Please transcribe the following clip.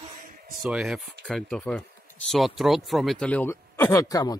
So I have kind of a sore throat from it a little bit. Come on.